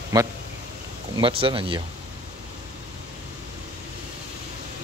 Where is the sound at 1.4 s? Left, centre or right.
Centre.